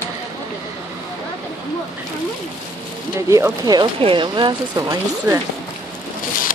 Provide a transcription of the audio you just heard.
Daddy OK OK，我不知道是什么意思。